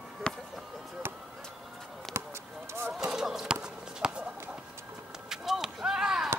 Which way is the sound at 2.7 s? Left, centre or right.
Right.